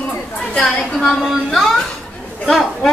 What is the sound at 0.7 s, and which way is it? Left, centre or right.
A woman's voice, centre.